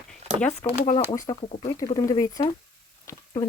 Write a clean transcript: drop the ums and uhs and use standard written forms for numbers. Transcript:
Я спробувала ось таку купити, будемо дивитися.